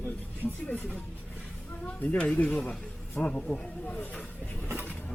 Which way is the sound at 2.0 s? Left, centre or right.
Left.